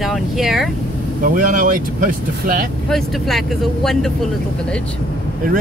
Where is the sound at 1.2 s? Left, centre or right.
Right.